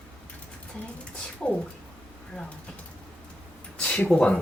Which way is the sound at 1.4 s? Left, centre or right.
Centre.